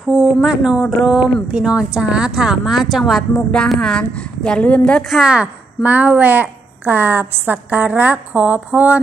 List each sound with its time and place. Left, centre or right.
0.1 s speech: centre
3.6 s a woman's voice: centre
5.1 s a woman's voice: centre